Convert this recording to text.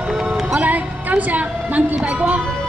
好来，感谢人旗牌官。